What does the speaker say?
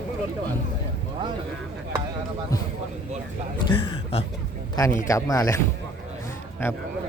อ่ะท่านี้กลับมาแล้ว นะครับ